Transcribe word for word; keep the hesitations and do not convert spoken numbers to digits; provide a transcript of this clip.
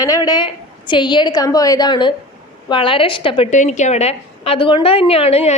ഞാനവിടെ ചെയ്യെടുക്കാൻ പോയതാണ്. വളരെ ഇഷ്ടപ്പെട്ടു എനിക്കവിടെ. അതുകൊണ്ട് തന്നെയാണ് ഞാൻ.